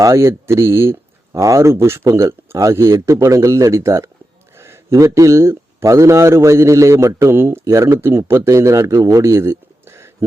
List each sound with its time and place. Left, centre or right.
0.0 s a man's voice: right
7.3 s a man's voice: right